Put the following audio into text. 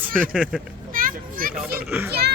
Ben buna çıkacağım.